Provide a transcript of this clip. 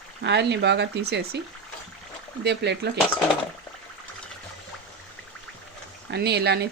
ఆయిల్ని బాగా తీసేసి ఇదే ప్లేట్లోకి వేసుకోవాలి. అన్నీ ఇలానే.